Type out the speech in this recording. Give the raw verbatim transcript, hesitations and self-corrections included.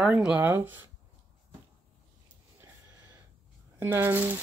Yarn glove. And then